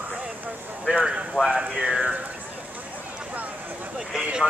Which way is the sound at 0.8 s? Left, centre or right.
Centre.